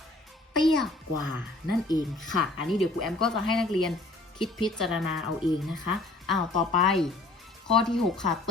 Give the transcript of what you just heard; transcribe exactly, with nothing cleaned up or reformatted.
เตี้ยกว่านั่นเองค่ะ อันนี้เดี๋ยวครูแอมก็จะให้นักเรียนคิดพิจารณาเอาเองนะคะอ้าวต่อไป ข้อที่ หก ค่ะ